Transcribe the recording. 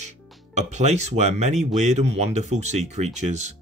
A place where many weird and wonderful sea creatures.